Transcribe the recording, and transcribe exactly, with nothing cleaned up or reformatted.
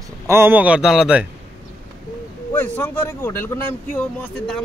अँ म घर जाँला दाइ। ओइ शङ्करेको होटलको नाम के हो? म अस्ति दाम।